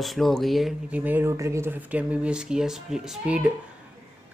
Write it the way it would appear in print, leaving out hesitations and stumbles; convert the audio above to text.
Slow हो गई है, क्योंकि मेरे रूटर की तो 50 Mbps की है स्पीड।